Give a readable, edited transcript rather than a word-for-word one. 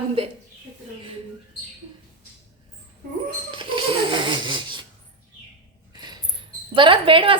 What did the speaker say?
ಮುಂದೆ. ಬರೋದ್ ಬೇಡವಾ?